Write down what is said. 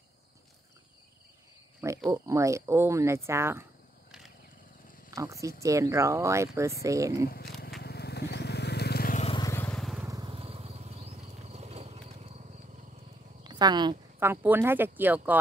เหมยอุเหมยอุ้มนะเจ้า ออกซิเจน 100% ฝั่งปู๊นถ้าจะเกี่ยวก่อ